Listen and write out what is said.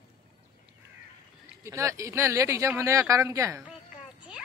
इतना late exam होने का कारण क्या है?